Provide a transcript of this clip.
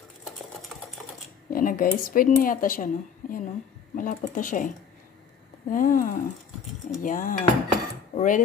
Yan na guys. Pwede na yata siya, no? Ayan, no? Malapot na siya eh. Ah, ayan. Ready.